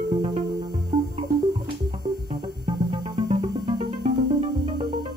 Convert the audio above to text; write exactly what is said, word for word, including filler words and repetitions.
(no speech)